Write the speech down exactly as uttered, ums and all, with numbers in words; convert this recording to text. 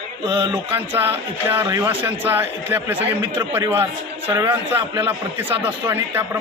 अ, लोकांचा, इथल्या रहिवाशांचा, इथले आपले सगळे मित्रपरिवार, सर्वांचा आपल्याला प्रतिसाद असतो आणि त्याप्रमाणे.